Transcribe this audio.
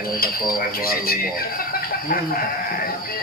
Teko luar.